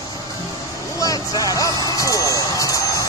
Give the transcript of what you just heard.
Let's add up the board.